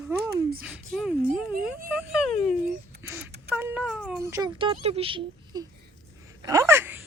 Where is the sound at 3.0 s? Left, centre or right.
Centre.